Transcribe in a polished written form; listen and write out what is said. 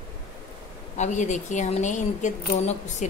अब ये देखिए हमने इनके दोनों सिरे।